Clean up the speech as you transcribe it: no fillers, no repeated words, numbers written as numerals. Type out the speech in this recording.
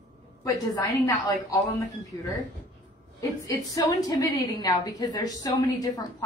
But designing that like all on the computer, it's so intimidating now because there's so many different